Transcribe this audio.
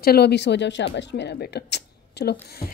चलो अभी सो जाओ, शाबाश मेरा बेटा, चलो।